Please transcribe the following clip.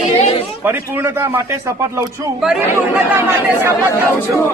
પરિપૂર્ણતા માટે શપથ લઉં છું. પરિપૂર્ણતા માટે શપથ લઉં છું.